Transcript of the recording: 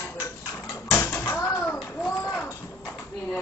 Language. Oh, whoa.